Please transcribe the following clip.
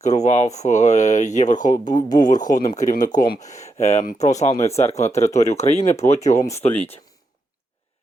Був верховним керівником Православної церкви на території України протягом століть.